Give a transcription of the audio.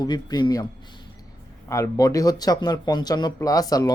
খুবই প্রিমিয়াম। আর বডি হচ্ছে আপনার 55 প্লাস আর।